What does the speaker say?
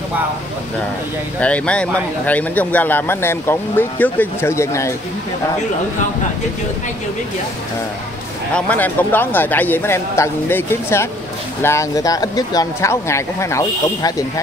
Thì mình chung ra là mấy anh em cũng biết trước cái sự việc này. Dư luận không chứ chưa thấy, chưa biết gì hết. Không, mấy anh em cũng đoán rồi, tại vì mấy anh em từng đi kiếm xác là người ta ít nhất là 6 ngày cũng phải nổi, cũng phải tìm thấy.